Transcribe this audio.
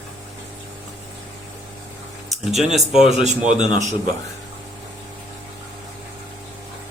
Gdzie nie spojrzeć, młody na szybach.